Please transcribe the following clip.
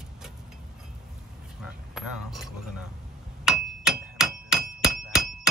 All right, now we're gonna hammer this from the back.